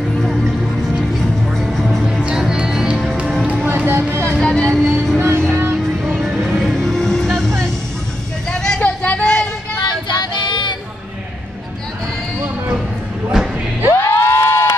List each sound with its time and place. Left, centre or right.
0.2 s music: centre
2.2 s music: centre
3.6 s vehicle: right
4.4 s music: centre
5.1 s music: right
5.5 s vehicle: right
6.0 s music: centre
6.4 s music: centre
8.5 s vehicle: centre
9.8 s music: left
13.9 s a sound: left